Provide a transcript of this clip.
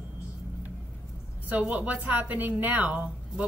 So what's happening now?